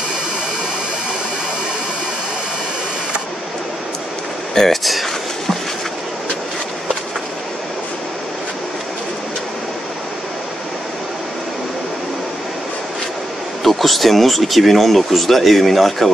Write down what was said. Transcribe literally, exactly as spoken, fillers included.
Evet. dokuz Temmuz iki bin on dokuzda evimin arka